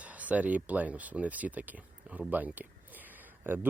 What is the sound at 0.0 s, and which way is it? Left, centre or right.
Speech, right.